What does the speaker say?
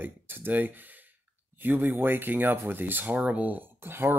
Today, you'll be waking up with these horrible, horrible.